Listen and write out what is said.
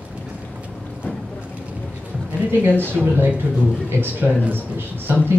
Anything else you would like to do extra in this patient? Something